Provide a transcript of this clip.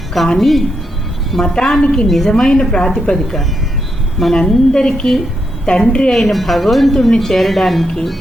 కానీ మతానికి నిజమైన ప్రాతిపదిక మనందరికీ తండ్రి అయిన భగవంతుణ్ణి చేరడానికి.